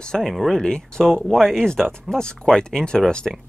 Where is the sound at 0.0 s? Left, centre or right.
Centre.